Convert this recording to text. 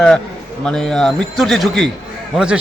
মানে মৃত্যুর যে ঝুঁকি মনে হচ্ছে।